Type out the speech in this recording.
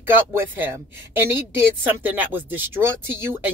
Up with him and he did something that was distraught to you and